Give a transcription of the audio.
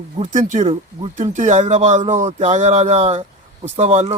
గుర్తించి హైదరాబాద్లో త్యాగరాజ ఉత్సవాల్లో.